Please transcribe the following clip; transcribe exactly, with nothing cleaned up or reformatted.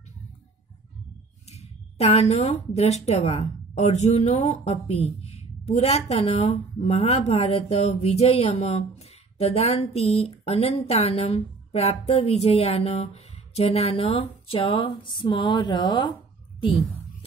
તાન દ્રષ્ટવા અર્જુનો અપી પુરાતન મહાભારત વિજયમ તદાંતિ અનંતાનમ પ્રાપ્ત વિજયાન જનાન ચ સ્મરતિ.